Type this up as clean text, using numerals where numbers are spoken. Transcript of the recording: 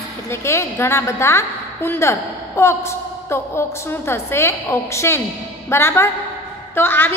એટલે કે ઘણા બધા ઉંદર. ઓક્સ, તો ઓક્સનું થશે ઓક્સેન, બરાબર? તો આવી.